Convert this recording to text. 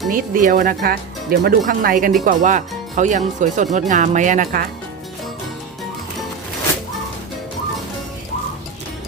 นิดเดียวนะคะ เดี๋ยวมาดูข้างในกันดีกว่าว่าเขายังสวยสดงดงามไหมนะคะ